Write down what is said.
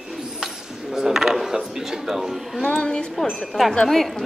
Сам запах от спичек, да, он. Но он не испортит, он запах. Так, мы.